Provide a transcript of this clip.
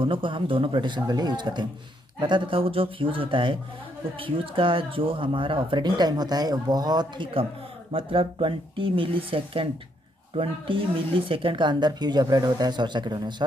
दोनों को हम दोनों प्रोटेक्शन के लिए यूज करते हैं। बता देता हूँ जो फ्यूज होता है वो फ्यूज का जो हमारा ऑपरेटिंग टाइम होता है वो बहुत ही कम, मतलब 20 मिली सेकेंड का अंदर फ्यूज ऑपरेट होता है शॉर्ट सर्किट होने।